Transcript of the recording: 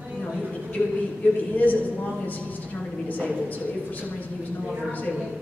No, it would be his as long as he's determined to be disabled. So if for some reason he was no longer disabled.